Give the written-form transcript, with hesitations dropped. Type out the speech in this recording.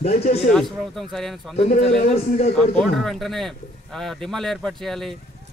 ఈ రాష్ట్ర ప్రభుత్వం సరైన స్పందించలేదు. ఆ బోర్డర్ వెంటనే దిమ్మలు ఏర్పాటు చేయాలి.